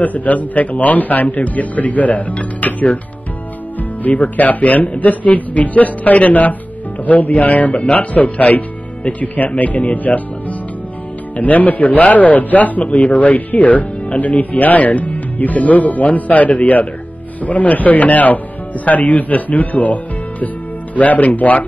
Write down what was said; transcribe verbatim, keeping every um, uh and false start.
It doesn't take a long time to get pretty good at it. Put your lever cap in, and this needs to be just tight enough to hold the iron, but not so tight that you can't make any adjustments. And then with your lateral adjustment lever right here underneath the iron, you can move it one side or the other. So what I'm going to show you now is how to use this new tool, this rabbeting block.